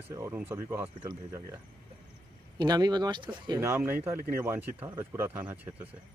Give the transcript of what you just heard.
से और उन सभी को हॉस्पिटल भेजा गया है। इनामी बदमाश था? इनाम नहीं था, लेकिन ये वांछित था रजपुरा थाना क्षेत्र से।